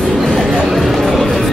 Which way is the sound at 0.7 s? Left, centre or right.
Centre.